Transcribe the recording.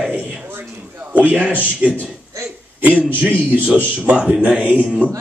We ask it in Jesus' mighty name.